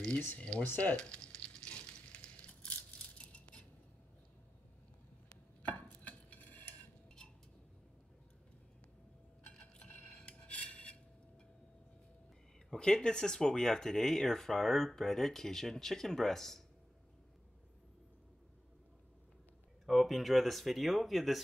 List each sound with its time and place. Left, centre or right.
0.4 s speech: left
0.9 s sizzle: centre
3.2 s scissors: left
5.6 s a sound: left
9.4 s dishes: centre
10.2 s filing: left
12.6 s speech: centre
19.9 s speech: centre